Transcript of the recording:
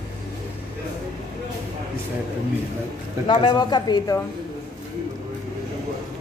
Questa è per me. Per No, avevo capito.